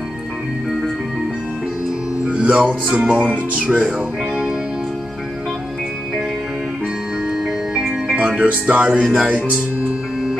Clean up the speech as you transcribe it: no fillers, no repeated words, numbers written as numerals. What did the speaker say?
Lonesome on the trail, under starry night.